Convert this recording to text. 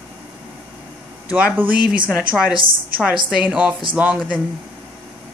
Do I believe he's going to try to stay in office longer than